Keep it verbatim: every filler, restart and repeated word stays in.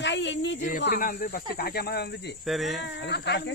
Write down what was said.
இது எப்படின்னா வந்து ஃபர்ஸ்ட் காய்க்காம தான் இருந்துச்சு. சரி. அதுக்கு பிறகு.